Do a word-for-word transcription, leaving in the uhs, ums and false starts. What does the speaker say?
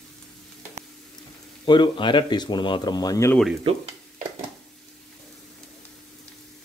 ഒരു അര ടീസ്പൂൺ മാത്രം മഞ്ഞൾ പൊടി ഇട്ടു.